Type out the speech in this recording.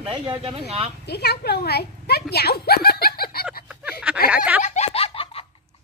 Để vô cho nó ngọt. Chị khóc luôn rồi, thất vọng. Khóc.